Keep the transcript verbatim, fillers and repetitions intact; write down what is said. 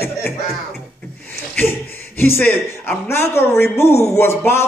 Wow. He said, I'm not gonna remove what's bothering